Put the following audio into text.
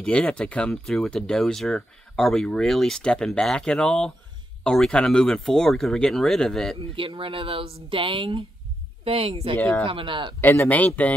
Did have to come through with the dozer. Are we really stepping back at all? Or are we kind of moving forward because we're getting rid of it? Getting rid of those dang things that keep coming up. And the main thing